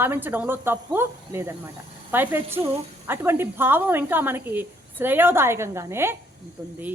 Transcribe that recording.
భావించడంలో తప్పు లేదనమాట. పైపెచ్చు అటువంటి భావం ఇంకా మనకి శ్రేయోదాయకంగానే ఉంటుంది.